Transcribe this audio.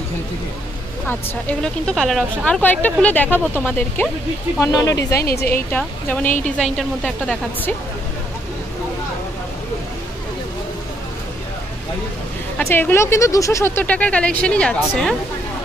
আচ্ছা, এগুলো কিন্তু কালার অপশন। আর কয়েকটা খুলে দেখাবো তোমাদেরকে অন্য অন্য ডিজাইন। এই যে এইটা, যেমন এই ডিজাইনটার মধ্যে একটা দেখাচ্ছি। আচ্ছা, এগুলো কিন্তু 270 টাকার কালেকশনই যাচ্ছে। হ্যাঁ।